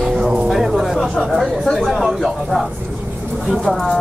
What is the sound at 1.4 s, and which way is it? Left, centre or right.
Speech, centre.